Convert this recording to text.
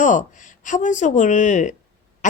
화분 속을.